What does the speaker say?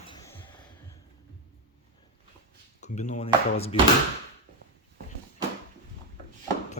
Комбінований кава з білим.